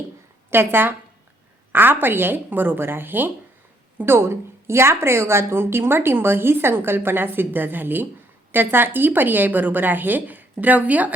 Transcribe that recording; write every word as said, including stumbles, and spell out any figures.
त्याचा आ पर्याय बरोबर आहे. दोन, या प्रयोगातून टिंबटिंब ही संकल्पना सिद्ध झाली. त्याचा ई पर्याय बरोबर आहे. द्रव्य.